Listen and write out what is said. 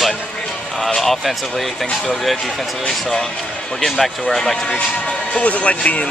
But offensively, things feel good. Defensively, so we're getting back to where I'd like to be. What was it like being